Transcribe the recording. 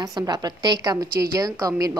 សម្រាប់ប្រទេសកម្ពុជាយើងក៏មាន។